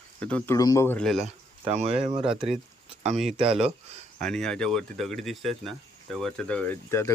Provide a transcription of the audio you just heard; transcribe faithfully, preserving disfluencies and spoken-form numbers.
इथून तुडुंब भरलेला, त्यामुळे मग रात्री आम्ही इथे आलो. आणि ह्या ज्या वरती दगडी दिसत आहेत ना, त्या वरच्या दग त्या.